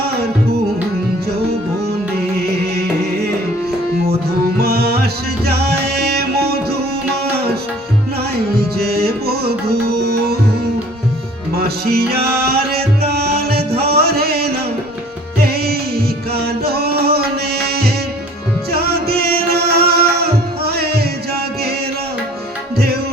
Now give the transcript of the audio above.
কুঞ্জ বনে। মধুমাস যায় মধুমাস নাই যে বধূ, বাঁশিয়ার তাল ধরে না এই কাননে। জাগে না হায় জাগে না ঢেউ।